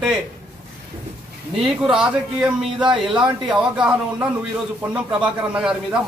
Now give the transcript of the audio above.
అంటే నీకు రాజకీయం మీద ఎలాంటి అవగాహన ఉన్నా నువ్వు ఈరోజు పొన్నం ప్రభాకర్ అన్న గారి మీద.